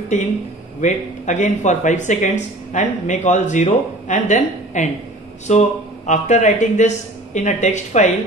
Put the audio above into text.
15, wait again for 5 seconds and make all 0 and then end. So after writing this in a text file,